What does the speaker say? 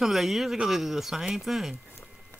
Remember that years ago they did the same thing.